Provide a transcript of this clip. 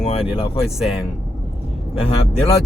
อยเดี๋ยวเราค่อยแซง นะครับ เดี๋ยวเรา